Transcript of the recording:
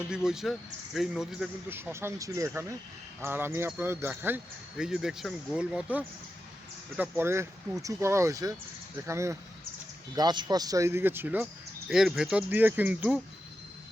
নদী বইছে, এই নদীতে কিন্তু শ্মশান ছিল এখানে। আর আমি আপনাদের দেখাই, এই যে দেখছেন গোল মতো, এটা পরে একটু উঁচু করা হয়েছে। এখানে গাছ ফাছ চারিদিকে ছিল, এর ভেতর দিয়ে কিন্তু।